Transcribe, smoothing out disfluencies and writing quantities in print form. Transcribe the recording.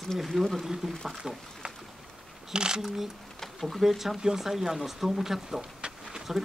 明不要のディープインパクト、近親に北米チャンピオンサイヤーのストームキャット、それ。